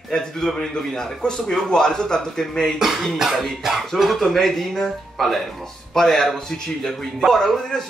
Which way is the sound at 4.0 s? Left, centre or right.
Centre.